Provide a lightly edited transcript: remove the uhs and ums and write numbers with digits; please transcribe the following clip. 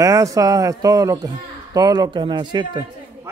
Esa es todo lo que necesite.